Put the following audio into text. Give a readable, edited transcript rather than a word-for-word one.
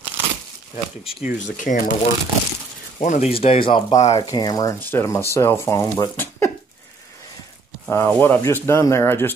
You have to excuse the camera work. One of these days I'll buy a camera instead of my cell phone, but what I've just done there, I just